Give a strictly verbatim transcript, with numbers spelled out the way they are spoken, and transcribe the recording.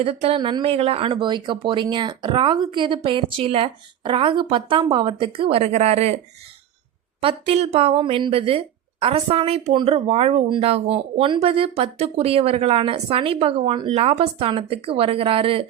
விதத்தில் நன்மைகளை அனுபவிக்க போறீங்க. ராகு கேது பயிற்சியில் ராகு பத்தாம் பாவத்துக்கு வருகிறாரு. பத்தில் பாவம் என்பது அரசாணை போன்று வாழ்வு உண்டாகும். ஒன்பது பத்துக்குரியவர்களான சனி பகவான் லாபஸ்தானத்துக்கு வருகிறாரு.